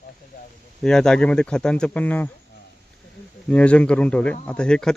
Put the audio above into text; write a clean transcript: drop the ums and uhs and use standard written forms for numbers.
या जागेमध्ये खतांचं पण नियोजन करून ठेवले. आता हे खत.